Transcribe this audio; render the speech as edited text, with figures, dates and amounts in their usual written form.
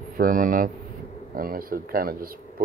firm enough, and they said kind of just